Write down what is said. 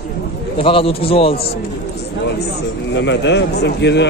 Faqat o'tkazib oldingizmi? Nimada bizim.